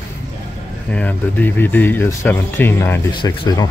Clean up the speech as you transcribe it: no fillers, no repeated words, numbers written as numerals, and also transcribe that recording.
And the DVD is $17.96. They don't